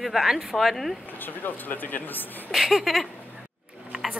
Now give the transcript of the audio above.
Wir beantworten. Ich hätte schon wieder auf Toilette gehen müssen. Also.